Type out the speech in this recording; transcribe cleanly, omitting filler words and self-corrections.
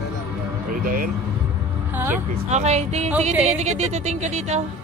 Ready, Diane? Huh? Check this out. Okay, tingin, sige, tingin, tingin dito, tingin ka dito.